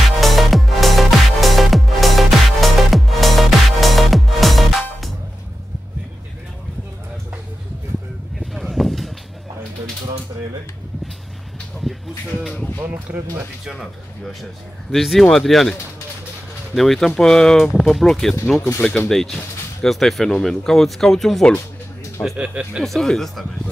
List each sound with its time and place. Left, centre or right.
0.0 s music: centre
8.4 s a sound: centre
13.1 s speech: right
13.7 s speech: centre
16.7 s speech: centre
22.4 s speech: centre
22.8 s speech: centre